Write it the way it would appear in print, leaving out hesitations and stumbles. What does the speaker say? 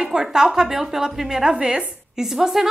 Cortar o cabelo pela primeira vez. E se você não